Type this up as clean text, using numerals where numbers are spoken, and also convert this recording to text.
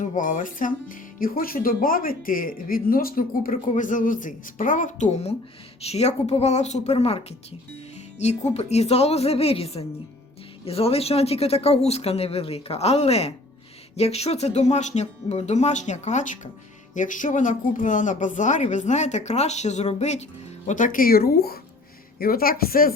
Тренувалася і хочу додати відносно куприкової залози. Справа в тому, що я купувала в супермаркеті, і залози вирізані, і залишена тільки така гуска невелика. Але якщо це домашня качка, якщо вона куплена на базарі, ви знаєте, краще зробити отакий рух і отак все.